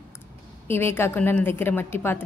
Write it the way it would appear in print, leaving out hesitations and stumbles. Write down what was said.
ఇవే కాకుండా నా దగ్గర మట్టి పాత్ర.